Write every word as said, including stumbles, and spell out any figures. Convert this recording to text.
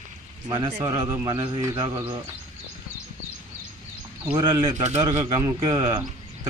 ಮನೆ ಸೋರೋದು, ಮನೆ ಇದಾಗೋದು, ಊರಲ್ಲಿ ದೊಡ್ಡವ್ರಿಗೆ ಗಮನಕ್ಕೆ.